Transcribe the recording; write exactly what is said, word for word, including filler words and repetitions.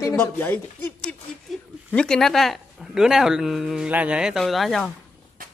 Bập dậy. Nhức cái nách á, đứa nào làm vậy tôi nói cho.